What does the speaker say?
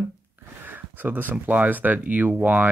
So this implies that uy